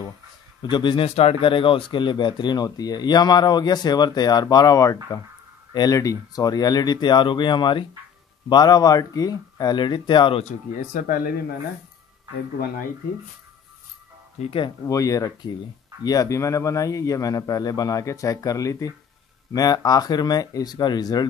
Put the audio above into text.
वो। तो जो बिज़नेस स्टार्ट करेगा उसके लिए बेहतरीन होती है। ये हमारा हो गया सेवर तैयार, 12 वाट का LED, sorry LED तैयार हो गई हमारी, 12 वाट की LED तैयार हो चुकी है। इससे पहले भी मैंने एक बनाई थी, ठीक है, वो ये रखी हुई, ये अभी मैंने बनाई है, ये मैंने पहले बना के चेक कर ली थी। मैं आखिर में इसका रिज़ल्ट।